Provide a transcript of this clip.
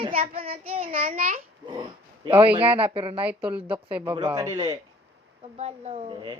Japan natin yung nanay. Oh, nga na pero naituldok sa ibabaw. Kabalo ka dili. Kabalo. Dili.